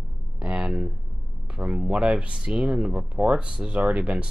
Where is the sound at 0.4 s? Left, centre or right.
Right.